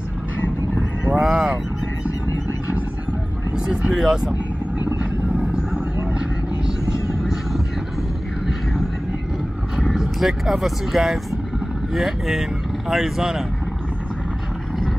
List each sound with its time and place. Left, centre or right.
1.1 s a sound: centre
3.5 s vehicle: centre
3.9 s speech: centre
5.4 s vehicle: centre
9.9 s speech: centre